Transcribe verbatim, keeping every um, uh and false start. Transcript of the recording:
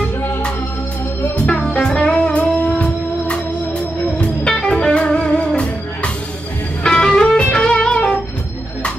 (no speech)